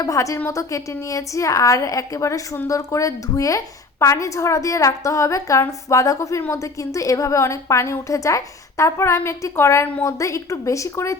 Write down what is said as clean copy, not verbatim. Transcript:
ভাজির মতো কেটে নিয়েছি আর একেবারে সুন্দর করে ধুয়ে পানি ঝরা দিয়ে রাখতে হবে, কারণ বাঁধাকপির মধ্যে কিন্তু এভাবে অনেক পানি উঠে যায়। তারপর আমি একটি কড়াইয়ের মধ্যে একটু বেশি করে